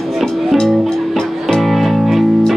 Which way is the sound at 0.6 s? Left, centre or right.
Centre.